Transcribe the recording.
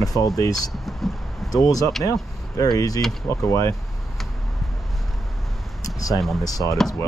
Gonna fold these doors up now. Very easy, lock away. Same on this side as well.